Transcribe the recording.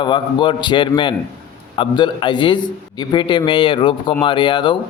Waqf board chairman Abdul Aziz, deputy mayor Roop Kumar Yadav,